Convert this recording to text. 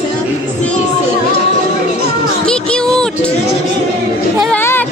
কি কিউট।